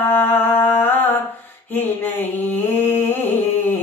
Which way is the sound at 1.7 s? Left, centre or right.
Left.